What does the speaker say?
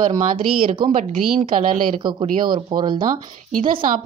மாதிரி இருக்கும், but green கலரில் இருக்கக்கூடிய ஒரு பொருள் தான். இதை சாப்பிட.